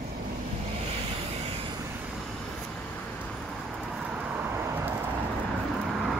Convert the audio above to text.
(no speech)